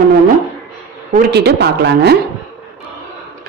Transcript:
ஒன்று ஒன்றும் உருட்டிட்டு பார்க்கலாங்க.